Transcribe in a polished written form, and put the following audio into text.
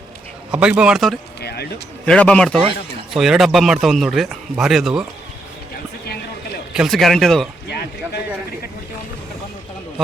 ಹಬ್ಬ ಗಿಬ್ಬ ಮಾಡ್ತಾವ್ರಿ? ಎರಡು ಹಬ್ಬ ಮಾಡ್ತಾವ. ಸೊ ಎರಡು ಹಬ್ಬ ಮಾಡ್ತಾವ ಅಂತ ನೋಡ್ರಿ, ಭಾರಿ ಅದಾವು. ಕೆಲಸ ಗ್ಯಾರಂಟಿ ಅದಾವು.